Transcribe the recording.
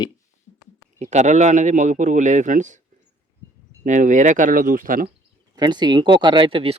ఈ కర్రలో అనేది మొగి పురుగు లేదు ఫ్రెండ్స్. నేను వేరే కర్రలో చూస్తాను ఫ్రెండ్స్. ఇంకో కర్ర అయితే.